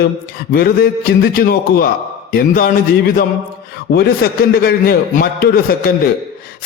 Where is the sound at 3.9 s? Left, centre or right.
Left.